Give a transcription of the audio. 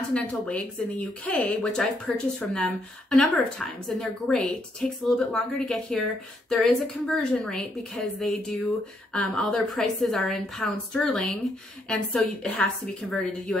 Continental Wigs in the UK, which I've purchased from them a number of times, and they're great. It takes a little bit longer to get here. There is a conversion rate because they do, all their prices are in pound sterling, and so it has to be converted to